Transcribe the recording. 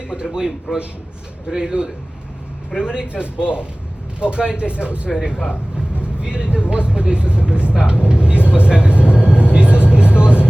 Потребуємо прощення. Дорогі люди, примиріться з Богом, покайтеся у своїх гріхах, вірите в Господа Ісуса Христа і спасетеся. Ісус Христос.